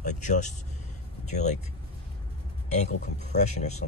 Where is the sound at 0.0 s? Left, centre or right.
Left.